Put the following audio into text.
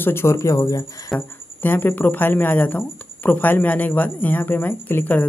206 रुपया हो गया। तो यहाँ पे प्रोफाइल में आ जाता हूँ। प्रोफाइल में आने के बाद यहाँ पे मैं क्लिक कर देता।